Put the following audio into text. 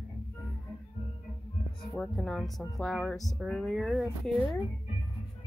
Just working on some flowers earlier up here.